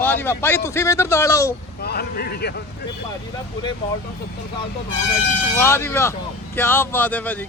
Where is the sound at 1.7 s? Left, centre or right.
Left.